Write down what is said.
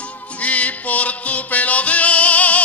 Y por tu pelo de